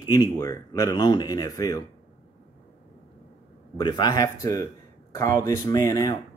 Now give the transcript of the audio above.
anywhere, let alone the NFL. But if I have to call this man out,